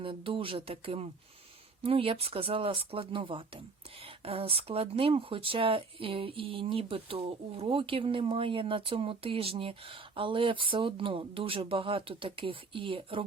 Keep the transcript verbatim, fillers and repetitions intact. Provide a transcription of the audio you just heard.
Дуже таким, ну, я б сказала, складнуватим. Складним, хоча і, і нібито уроків немає на цьому тижні, але все одно дуже багато таких і